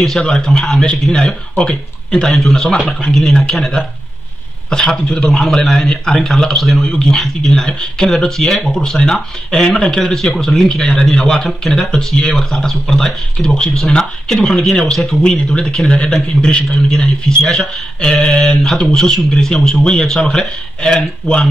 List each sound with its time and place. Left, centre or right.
0.2 s speech: centre
17.4 s speech: centre
18.8 s speech: centre